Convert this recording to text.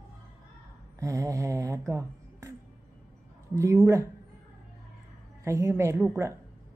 แหม ก็ ลิ้วละ ใค่หื้อแม่ลุกละ